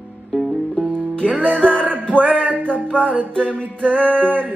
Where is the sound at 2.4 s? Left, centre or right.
Right.